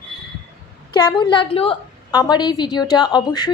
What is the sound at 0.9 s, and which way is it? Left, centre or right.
A woman's voice, centre.